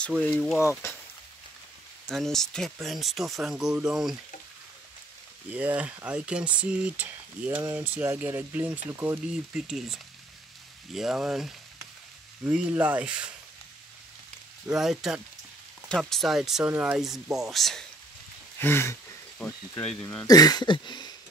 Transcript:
Where you walk and you step and stuff and go down. Yeah, I can see it. Yeah, man, see, I get a glimpse. Look how deep it is. Yeah, man. Real life. Right at top side sunrise, boss. Fucking crazy, man.